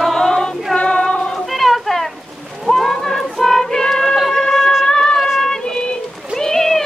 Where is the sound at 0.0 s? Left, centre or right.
Centre.